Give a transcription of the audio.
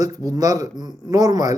Bunlar normal.